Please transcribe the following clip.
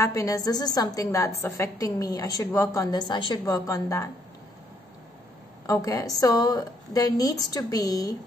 Happiness. This is something that's affecting me. I should work on this. I should work on that. Okay, so there needs to be